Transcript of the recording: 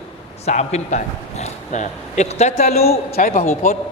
สามขึ้นไป นะ اقتتلوا ใช้พหูพจน์